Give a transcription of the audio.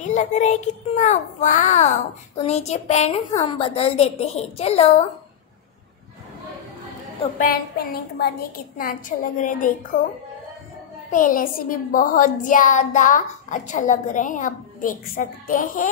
लग रहा है कितना, वाह। तो नीचे पैंट हम बदल देते हैं, चलो। तो पैंट पहनने के बाद ये कितना अच्छा लग रहा है, देखो। पहले से भी बहुत ज़्यादा अच्छा लग रहा है, आप देख सकते हैं।